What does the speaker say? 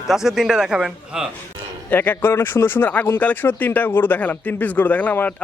তো আজকে তিনটা দেখাবেন? হ্যাঁ। এক এক করে অনেক সুন্দর সুন্দর আগুন কালেকশনের তিনটা গরু দেখালাম, তিন পিস গরু দেখালাম। আমার।